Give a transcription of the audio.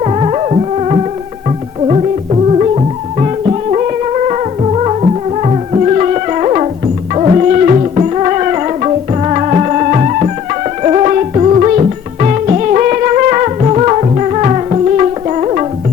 ওরে তুই টেঙ্গেরা মোর নামিটার ওলি ঝাড়া দেখা। ওরে তুই টেঙ্গেরা মোর নামিটার।